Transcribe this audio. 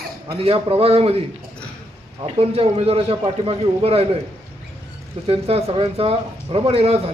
आणि या प्रभागामध्ये आपण ज्या उमेदवाराच्या पाठीमागे उभं राहिलो आहे, तर त्यांचा सगळ्यांचा भ्रमनिरास झाला.